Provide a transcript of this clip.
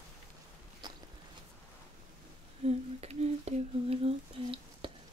And we're gonna do a little bit.